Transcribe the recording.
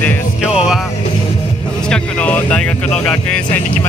です。今日は近くの大学の学園祭に来ま